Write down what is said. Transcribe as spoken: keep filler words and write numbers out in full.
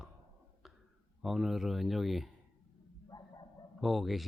오늘은 여기 보고 계신.